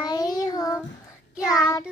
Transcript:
हो क्या।